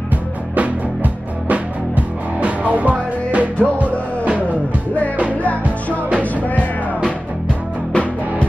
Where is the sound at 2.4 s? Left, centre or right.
Right.